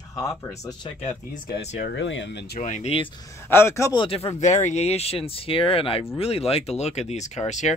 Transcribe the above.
Hoppers. Let's check out these guys here. I really am enjoying these. I have a couple of different variations here, and I really like the look of these cars here.